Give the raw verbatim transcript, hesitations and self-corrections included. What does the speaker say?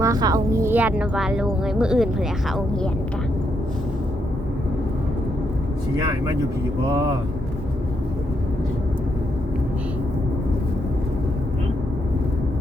มาเข้าโรงเรียนนะว่าลุงเอ้ยมื้ออื่นพุ่นแหละเข้าโรงเรียนกะ สิย้ายมาอยู่พี่บ่